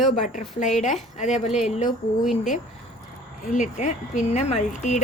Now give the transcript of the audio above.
ബട്ടർഫ്ലൈയുടെ അതേപോലെ യെല്ലോ പൂവിന്റെ ഇതിലിട്ട് പിന്നെ മൾട്ടിയുടെ.